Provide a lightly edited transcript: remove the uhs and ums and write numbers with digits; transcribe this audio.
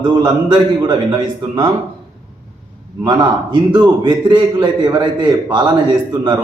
బంధువులందరికీ కూడా విన్నవిస్తున్నాం. మన హిందూ వ్యతిరేకులైతే ఎవరైతే పాలన చేస్తున్నారో.